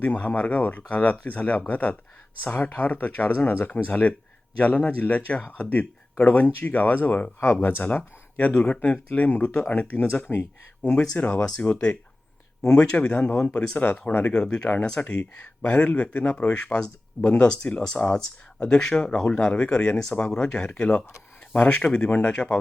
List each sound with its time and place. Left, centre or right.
0.0 s speech: left
7.3 s speech: left
11.1 s speech: left
14.4 s speech: centre
14.9 s speech: left